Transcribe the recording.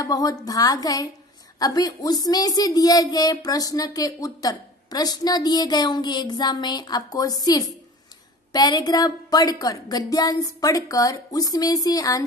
बहुत भाग है। अभी उसमें से दिए गए प्रश्न के उत्तर, प्रश्न दिए गए होंगे एग्जाम में, आपको सिर्फ पैराग्राफ पढ़कर, गद्यांश पढ़कर उसमें से।